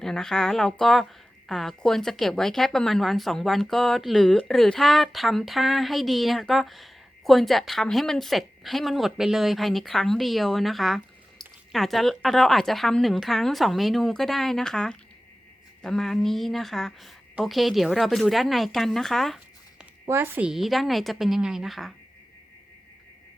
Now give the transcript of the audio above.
นะคะ เราก็ ควรจะเก็บไว้แค่ประมาณวัน2วันก็หรือถ้าทำท่าให้ดีนะคะก็ ควรจะทำให้มันเสร็จให้มันหมดไปเลยภายในครั้งเดียวนะคะ เราอาจจะทำ1ครั้ง2เมนูก็ได้นะคะ ประมาณนี้นะคะ โอเค เดี๋ยวเราไปดูด้านในกันนะคะ ว่าสีด้านในจะเป็นยังไงนะคะ